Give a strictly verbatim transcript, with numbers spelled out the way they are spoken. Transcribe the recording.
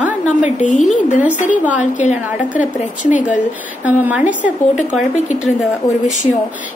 நம்ம டெய்லி தினசரி வாழ்க்கையில நடக்கிற பிரச்சனைகள், நம்ம மனசை போட்டு குழப்பிக்கிட்டு இருந்த ஒரு விஷயம்.